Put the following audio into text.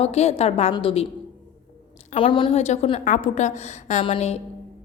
ওকে তার বান্ধবী। আমার মনে হয় যখন আপুটা মানে।